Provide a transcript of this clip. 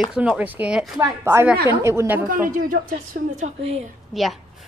Because I'm not risking it. Right, but I reckon it would never fall. We're going to do a drop test from the top of here. Yeah.